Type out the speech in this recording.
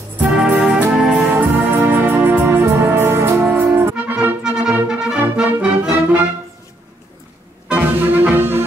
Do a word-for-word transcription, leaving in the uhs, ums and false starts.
(no speech)